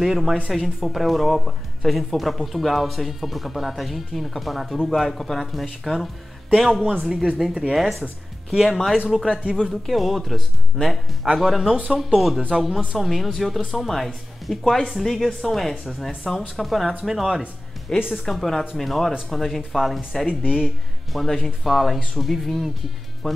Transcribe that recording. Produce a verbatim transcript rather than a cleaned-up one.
Mas se a gente for para a Europa, se a gente for para Portugal, se a gente for para o Campeonato Argentino, Campeonato Uruguaio, Campeonato Mexicano, tem algumas ligas dentre essas que é mais lucrativas do que outras, né? Agora, não são todas, algumas são menos e outras são mais. E quais ligas são essas, né? São os campeonatos menores. Esses campeonatos menores, quando a gente fala em Série D, quando a gente fala em sub vinte, quando